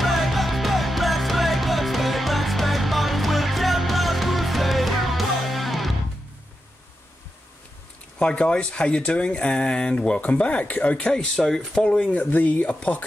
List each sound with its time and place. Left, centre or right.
0.0 s music: centre
8.2 s speech: centre
11.3 s speech: centre